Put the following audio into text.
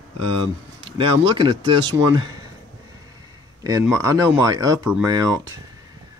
Now I'm looking at this one, and I know my upper mount.